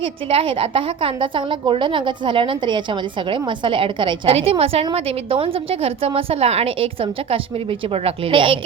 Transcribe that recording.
घेतलेले आहेत. आता हा कांदा चांगला गोल्डन रंगाचा झाल्यानंतर याच्यामध्ये सगळे मसाले ॲड करायचे. तर इथे मसाल्यांमध्ये मी 2 चमचे घरचा मसाला आणि 1 चमचा काश्मीरी मिरची पावडर टाकलेली आहे.